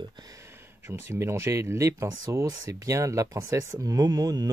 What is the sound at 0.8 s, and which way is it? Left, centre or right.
Speech, right.